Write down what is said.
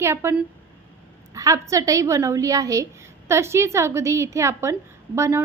की आपण हाफ चटई बनवली आहे तशीच अगदी इथे आपण बनवणार.